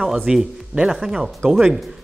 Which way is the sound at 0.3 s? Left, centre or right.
Centre.